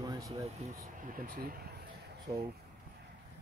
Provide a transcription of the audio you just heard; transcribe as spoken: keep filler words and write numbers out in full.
Joints like this, you can see. So.